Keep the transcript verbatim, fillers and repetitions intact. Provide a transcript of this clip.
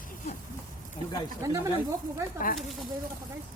Ano guys? Ganda man ang buhok mo guys, tapos nagsusombrero ka pa guys.